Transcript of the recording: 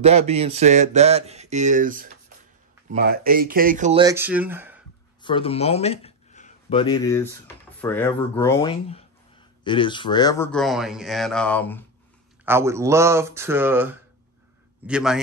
That being said, that is my AK collection for the moment, but it is forever growing. It is forever growing. And I would love to get my